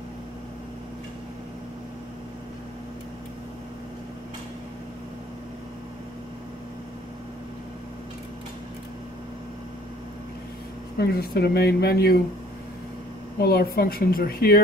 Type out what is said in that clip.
Brings us to the main menu. All our functions are here.